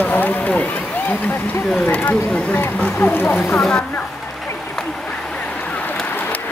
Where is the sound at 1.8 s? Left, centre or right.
Left.